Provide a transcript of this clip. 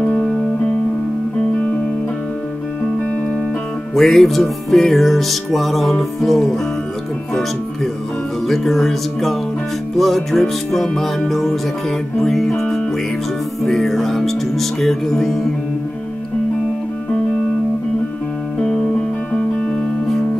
Waves of fear squat on the floor, looking for some pill. The liquor is gone, blood drips from my nose, I can't breathe. Waves of fear, I'm too scared to leave.